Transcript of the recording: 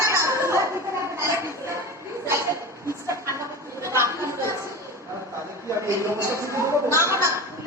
তাহলে কি আমি এই অবস্থা থেকে দেবো? না না।